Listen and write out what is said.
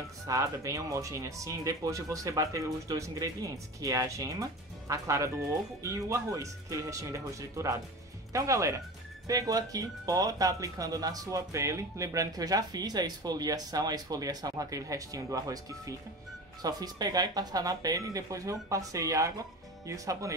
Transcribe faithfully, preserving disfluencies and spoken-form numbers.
Esbranquiçada, bem homogênea assim, depois de você bater os dois ingredientes, que é a gema, a clara do ovo e o arroz, aquele restinho de arroz triturado. Então, galera, pegou aqui, pode tá aplicando na sua pele. Lembrando que eu já fiz a esfoliação, a esfoliação com aquele restinho do arroz que fica. Só fiz pegar e passar na pele e depois eu passei água e o sabonete.